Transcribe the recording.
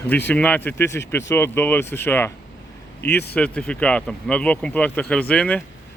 18 500 доларів США із сертифікатом. На двох комплектах резини.